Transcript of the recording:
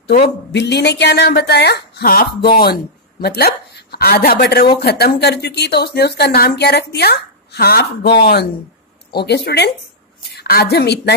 तो बिल्ली ने क्या नाम बताया? हाफ गॉन, मतलब आधा बटर वो खत्म कर चुकी, तो उसने उसका नाम क्या रख दिया? Half gone. Okay students, आज हम इतना।